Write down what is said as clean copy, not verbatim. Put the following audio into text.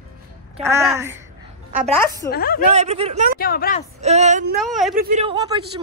Quer um abraço? Abraço? Aham, não, eu prefiro... Não. Quer um abraço? Não, eu prefiro um aperto de mão.